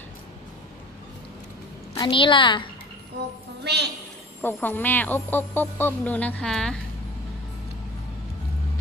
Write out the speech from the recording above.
อันนี้ล่ะ กบของแม่ กบของแม่อบอบอบอบดูนะคะ